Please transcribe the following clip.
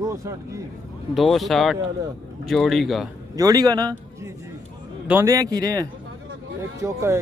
260 की। 260 जोड़ी का। जोड़ी का ना? जी जी। दोंदे हैं, खीरे हैं? एक चौका है।